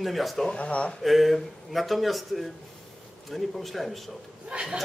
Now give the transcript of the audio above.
Miasto. Aha. Natomiast no nie pomyślałem jeszcze o tym.